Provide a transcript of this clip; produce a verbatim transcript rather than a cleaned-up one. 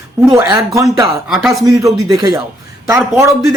পুরো এক ঘন্টা আঠাশ মিনিট অবধি দেখে যাও, তারপর অবধি।